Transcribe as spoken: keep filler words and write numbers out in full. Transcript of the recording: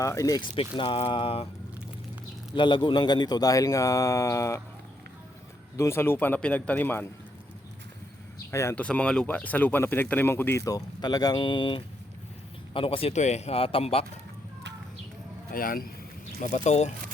Ini-expect na lalago ng ganito dahil nga doon sa lupa na pinagtaniman. Ayan, to sa mga lupa, sa lupa na pinagtaniman ko dito, talagang ano kasi ito eh, ah, tambak. Ayan, mabato.